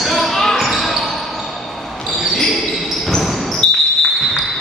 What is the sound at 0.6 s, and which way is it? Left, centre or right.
Basketball bounce, centre.